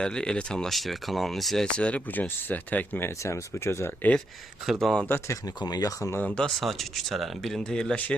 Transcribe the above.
Dəyərli Elit Əmlak TV kanalının izləyiciləri, bu gün sizə təqdim edəcəyimiz bu gözəl ev Xırdalanda texnikumun yaxınlığında sakit küçələrin birində yerləşir.